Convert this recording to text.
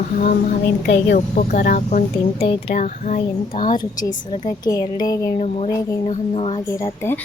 ಆಹಾ, ಮಾವಿನಕಾಯಿಗೆ ಉಪ್ಪು ಖಾರ ಹಾಕ್ಕೊಂಡು ತಿಂತಾಯಿದ್ರೆ ಆಹಾ ಎಂಥ ರುಚಿ, ಸ್ವರ್ಗಕ್ಕೆ ಎರಡೇ ಗೇಣು ಮೂರೇ ಗೇಣು ಅನ್ನೋ ಹಾಗಿರತ್ತೆ.